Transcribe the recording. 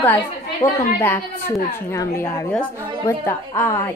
Guys, welcome back to Giambi Arias with the I.